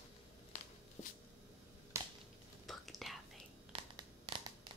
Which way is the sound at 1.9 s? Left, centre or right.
Centre.